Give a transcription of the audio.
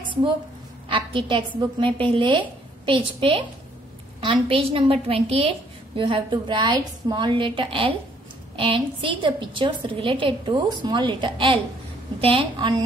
Book. आपकी text book में पहले page पे on page number 28 you have to write small letter L and see the pictures related to small letter L. Then on